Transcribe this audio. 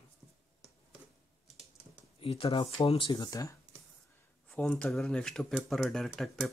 ಈ ಥರ ಫೋಮ್ ಸಿಗುತ್ತೆ. ಫೋಮ್ ತೆಗೆದ್ರೆ ನೆಕ್ಸ್ಟು ಪೇಪರ್ ಡೈರೆಕ್ಟಾಗಿ ಪೇಪರ್.